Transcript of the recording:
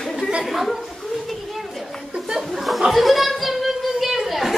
あの国民的ゲームだよ。ズグダンズンブングンゲームだよ。